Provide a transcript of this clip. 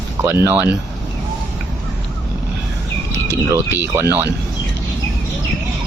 ก่อนนอน กินโรตีก่อนนอน